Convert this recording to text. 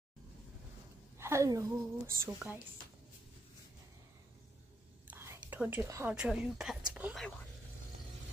Hello, so guys, I told you I'll show you pets one by one.